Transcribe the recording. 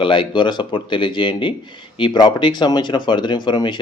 Like ద్వారా support తెలియజేయండి. ఈ ప్రాపర్టీకి సంబంధించిన ఫర్దర్ ఇన్ఫర్మేషన్.